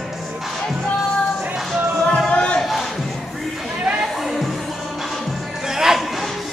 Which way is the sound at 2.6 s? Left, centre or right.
Centre.